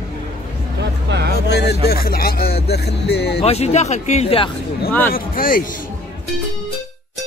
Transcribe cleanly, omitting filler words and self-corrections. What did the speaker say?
بغينا لداخل، داخل. ماشي داخل، كاين داخل. ما غتلقايش.